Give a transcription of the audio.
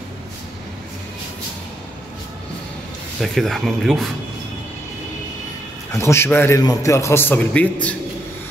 ده كده حمام ضيوف. هنخش بقى للمنطقة الخاصة بالبيت.